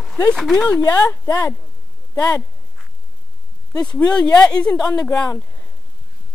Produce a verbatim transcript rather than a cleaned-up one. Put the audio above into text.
This wheel here, Dad, Dad, this wheel here isn't on the ground.